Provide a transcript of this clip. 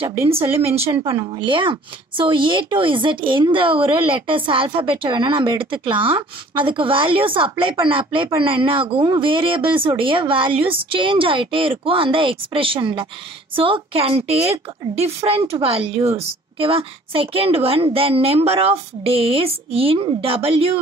அப்படின்னு சொல்லி மென்ஷன் பண்ணுவோம் இல்லையா? So A to Z எந்த ஒரு லெட்டர்ஸ் ஆல்ஃபபெட்டை வேணால் நம்ம எடுத்துக்கலாம். அதுக்கு வேல்யூஸ் அப்ளை பண்ண அப்ளை பண்ண என்ன ஆகும்? வேரியபிள்ஸுடைய வேல்யூஸ் சேஞ்ச் ஆகிட்டே இருக்கும் அந்த எக்ஸ்பிரஷனில். So can take different values, ஓகேவா? Second one, the number of days in W.